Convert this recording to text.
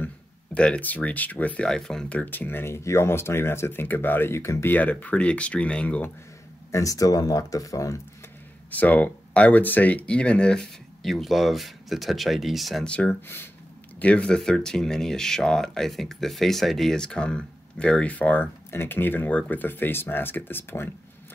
That it's reached with the iPhone 13 mini. You almost don't even have to think about it. You can be at a pretty extreme angle and still unlock the phone. So I would say even if you love the Touch ID sensor, give the 13 mini a shot. I think the Face ID has come very far, and it can even work with the face mask at this point.